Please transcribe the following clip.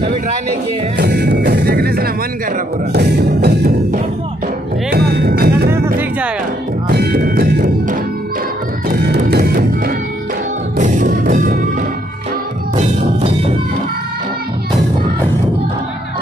कभी ट्राई नहीं किए हैं, देखने से ना मन कर रहा पूरा। एक बार पकड़ने तो सीख जाएगा।